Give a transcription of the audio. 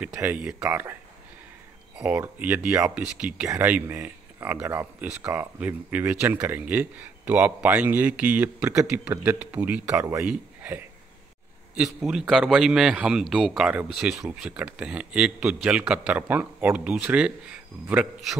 है ये कार्य। और यदि आप इसकी गहराई में अगर आप इसका विवेचन करेंगे तो आप पाएंगे कि ये प्रकृति प्रदत्त पूरी कार्रवाई है। इस पूरी कार्रवाई में हम दो कार्य विशेष रूप से करते हैं, एक तो जल का तर्पण और दूसरे वृक्षों।